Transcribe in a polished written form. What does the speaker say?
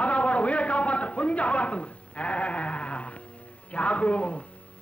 ராதாவோட உயிரை காப்பாற்ற கொஞ்சம் அவகாசம். தியாகு.